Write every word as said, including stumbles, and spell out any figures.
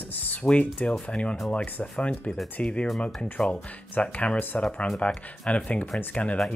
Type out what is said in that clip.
Sweet deal for anyone who likes their phone to be their T V remote control. It's that camera set up around the back and a fingerprint scanner that